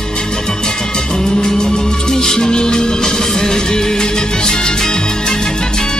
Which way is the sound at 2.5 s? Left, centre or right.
Left.